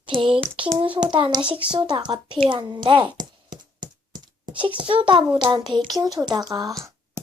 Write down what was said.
베이킹소다나 식소다가 필요한데 식소다보단 베이킹소다가.